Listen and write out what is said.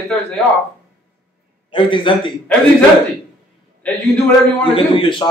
Thursday off. Everything's empty. Everything's empty. And you can do whatever you want to do. You can do your